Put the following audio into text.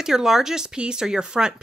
With your largest piece or your front